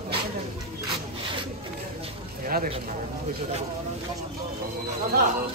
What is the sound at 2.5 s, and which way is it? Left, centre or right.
Speech, right.